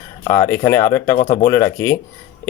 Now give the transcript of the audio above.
আর এখানে আরও একটা কথা বলে রাখি।